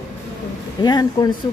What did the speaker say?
Ayan, corn soup.